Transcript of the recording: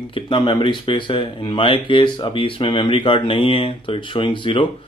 कितना memory space है। In my case अभी इसमें मेमोरी कार्ड नहीं है तो it's showing 0।